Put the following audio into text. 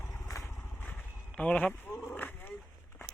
เอาละครับ